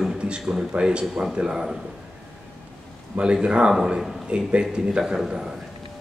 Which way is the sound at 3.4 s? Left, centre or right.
Centre.